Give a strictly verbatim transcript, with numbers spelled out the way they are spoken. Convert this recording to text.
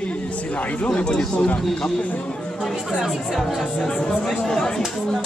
Si na jídlo nebo něco dát? Kafe?